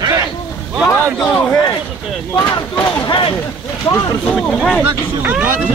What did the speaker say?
Банду геть! Банду геть! Банду геть!